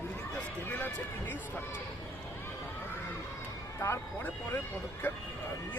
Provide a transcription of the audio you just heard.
বিল্ডিংটা স্টেবল আছে কি নেই স্ট্রাকচার, তারপরে পরের পদক্ষেপ নিয়ে।